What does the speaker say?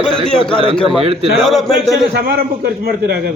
ಅಭಿವೃದ್ಧಿಯ ಕಾರ್ಯಕ್ರಮ, ಡೆವಲಪ್ಮೆಂಟ್. ಸಮಾರಂಭ ಖರ್ಚು ಮಾಡ್ತೀರಾ ಹಾಗಾದ್ರೆ?